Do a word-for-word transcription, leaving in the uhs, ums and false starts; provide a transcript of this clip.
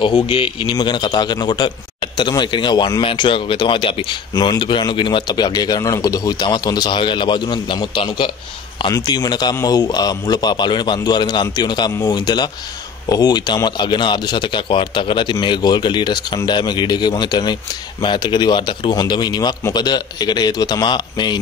ඔහුගේ ඉනිම ගැන කතා කරනකොට ඇත්තටම ඒක නිකන් වන් මෑන් ෂෝ එකක් වගේ තමයි. ඉතින් අපි නුවන්දු ප්‍රනාන්දුගේ ඉනිමත් අපි අගය කරන්න ඕනේ. මොකද ඔහු ඉතාමත් හොඳ සහයෝගයක් ලබා දුන්නා. නමුත් අනුක අන්තිම වෙනකම්ම ඔහු මුල පළවෙනි පන්දු වාරේ ඉඳලා අන්තිම වෙනකම්ම ඔහු ඉඳලා ඔහු ඉතාමත් අගනා අර්ධ ශතකයක් වාර්තා කරා. ඉතින් මේ ගෝල් ග්ලැඩියේටර්ස් කණ්ඩායමේ ක්‍රීඩකයෙක් මම හිතන්නේ මෑතකදී වාර්තා කරපු හොඳම ඉනිමක්. මොකද ඒකට හේතුව තමා මේ.